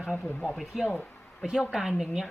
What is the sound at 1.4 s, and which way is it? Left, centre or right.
Speech, centre.